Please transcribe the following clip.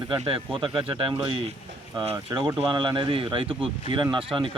ఎందుకంటే కోతకొచ్చే టైంలో ఈ చెడగొట్టు వానలు అనేది రైతుకు తీరని నష్టాన్ని.